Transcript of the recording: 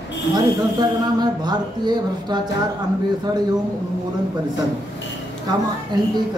हमारी संस्था का नाम है भारतीय भ्रष्टाचार अन्वेषण एवं उन्मूलन परिषद, कामा एंटी।